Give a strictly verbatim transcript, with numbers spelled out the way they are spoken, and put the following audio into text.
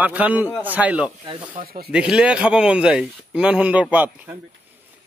পাতখন চাই লওক, দেখিলে খাব মন যায়, ইমান সুন্দৰ পাত।